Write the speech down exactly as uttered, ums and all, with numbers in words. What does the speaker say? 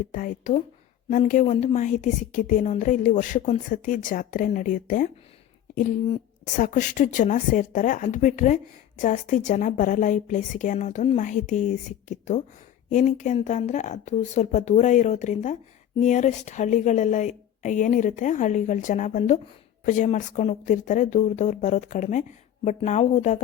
ಇತ್ತಾಯಿತು. ನನಗೆ ಒಂದು ಮಾಹಿತಿ ಸಿಕ್ಕಿದ್ದೇನು ಅಂದರೆ, ಇಲ್ಲಿ ವರ್ಷಕ್ಕೊಂದು ಸತಿ ಜಾತ್ರೆ ನಡೆಯುತ್ತೆ. ಇಲ್ಲಿ ಸಾಕಷ್ಟು ಜನ ಸೇರ್ತಾರೆ. ಅದು ಬಿಟ್ಟರೆ ಜಾಸ್ತಿ ಜನ ಬರಲ್ಲ ಈ ಪ್ಲೇಸಿಗೆ ಅನ್ನೋದೊಂದು ಮಾಹಿತಿ ಸಿಕ್ಕಿತ್ತು. ಏನಕ್ಕೆ ಅಂತ ಅಂದರೆ, ಅದು ಸ್ವಲ್ಪ ದೂರ ಇರೋದ್ರಿಂದ ನಿಯರೆಸ್ಟ್ ಹಳ್ಳಿಗಳೆಲ್ಲ ಏನಿರುತ್ತೆ, ಹಳ್ಳಿಗಳ ಜನ ಬಂದು ಪೂಜೆ ಮಾಡಿಸ್ಕೊಂಡು ಹೋಗ್ತಿರ್ತಾರೆ. ದೂರದವ್ರು ಬರೋದು ಕಡಿಮೆ. ಬಟ್ ನಾವು ಹೋದಾಗ.